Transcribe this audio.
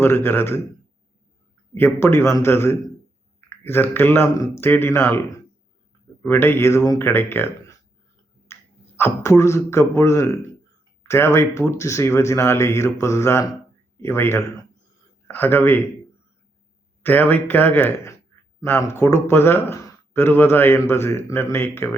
வருகிறது, எப்படி வந்தது, இதற்கெல்லாம் தேடினால் விடை எதுவும் கிடைக்காது. அப்பொழுதுக்கப்பொழுது தேவை பூர்த்தி செய்வதினாலே இருப்பதுதான் இவைகள். ஆகவே தேவைக்காக நாம் கொடுப்பதா பெறுவதா என்பது நிர்ணயிக்க வேண்டும்.